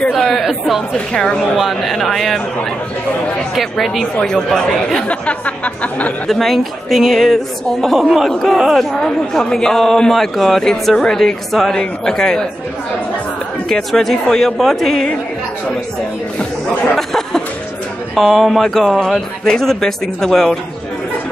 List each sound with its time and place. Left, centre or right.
0.3 s speech: centre
0.9 s a man's voice: centre
1.6 s speech: centre
3.5 s speech: centre
4.2 s a man's voice: centre
5.0 s a sound: left
6.2 s speech: centre
9.0 s a man's voice: centre
13.7 s a man's voice: centre
16.9 s a man's voice: centre